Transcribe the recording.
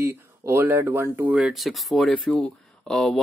OLED 12864. If you